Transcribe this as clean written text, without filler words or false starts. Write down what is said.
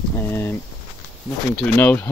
Nothing to note.